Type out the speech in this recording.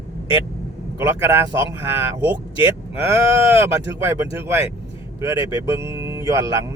1 กรกฎาคม 2567 บันทึกไว้ บันทึกไว้ เพื่อได้ไปเบิ่งย้อนหลัง